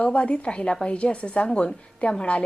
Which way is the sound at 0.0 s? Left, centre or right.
Left.